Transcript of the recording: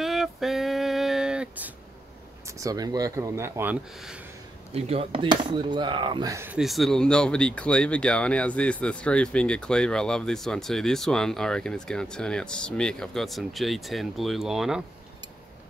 Perfect. So I've been working on that one. We've got this little novelty cleaver going. How's this? The three-finger cleaver. I love this one too. This one, I reckon it's going to turn out smick. I've got some G10 blue liner.